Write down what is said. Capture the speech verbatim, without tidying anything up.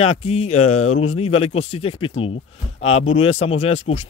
Nějaký e, různý velikosti těch pytlů a budu je samozřejmě zkoušet.